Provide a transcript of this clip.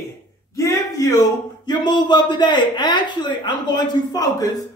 Give you your move of the day. Actually, I'm going to focus